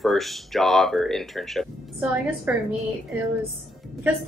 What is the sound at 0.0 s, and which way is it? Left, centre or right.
A woman's voice, centre.